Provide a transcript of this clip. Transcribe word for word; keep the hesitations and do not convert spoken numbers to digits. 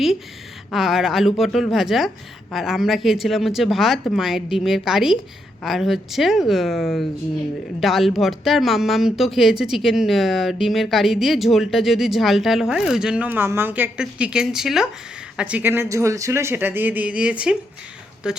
আর আলু পটল ভাজা। আর আমরা খেয়েছিলাম হচ্ছে ভাত, মায়ের ডিমের কারি আর হচ্ছে ডাল ভর্তা। আর মাম্মাম তো খেয়েছে চিকেন ডিমের কারি দিয়ে, ঝোলটা যদি ঝাল টাল হয় ওই জন্য মাম্মামকে একটা চিকেন ছিল আর চিকেনের ঝোল ছিল সেটা দিয়ে দিয়ে দিয়েছি। তো।